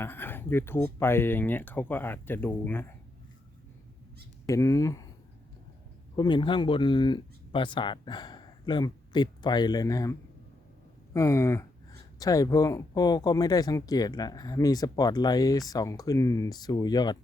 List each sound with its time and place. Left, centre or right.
0.0 s speech: centre
4.4 s speech: centre
6.1 s speech: centre